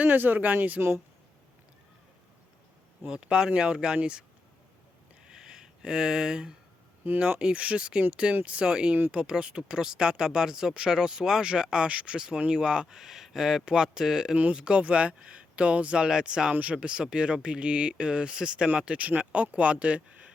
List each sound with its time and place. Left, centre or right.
0.0 s speech: right
0.8 s speech: right
3.2 s speech: centre
5.3 s a sound: centre
7.2 s speech: right
14.3 s speech: right